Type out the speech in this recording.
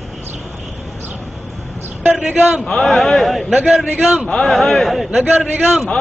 नगर निगम, नगर निगम, नगर निगम।